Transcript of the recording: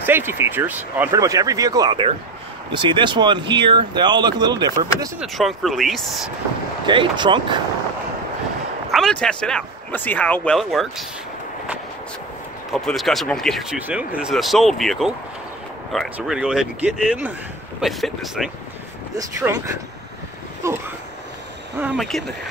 Safety features on pretty much every vehicle out there. You see this one here, they all look a little different, but this is a trunk release. Okay, trunk. I'm gonna test it out. I'm gonna see how well it works. Hopefully this customer won't get here too soon, because this is a sold vehicle. All right, so we're gonna go ahead and get in. How do I fit this thing? This trunk. Oh, how am I getting it?